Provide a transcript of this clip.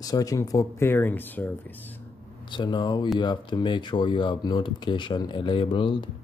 Searching for pairing service. So now you have to make sure you have notification enabled.